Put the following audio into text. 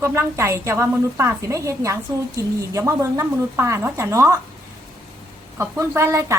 กำลังใจจ้ะว่ามนุษย์ป้าสิไม่เฮ็ดหยังสู่กินอีกเดี๋ยวมาเบิ่งนำมนุษย์ป้าเนาะจ้ะเนาะ ขอบคุณแฟนรายการ